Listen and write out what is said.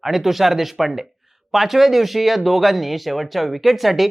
आणि तुषार देशपांडे. पाचव्या दिवशी या दोघांनी शेवटच्या विकेटसाठी.